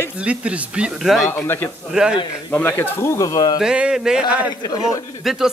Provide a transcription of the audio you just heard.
Liters bier. Ruik. Maar omdat je het vroeg of? Nee, echt. Gewoon, dit was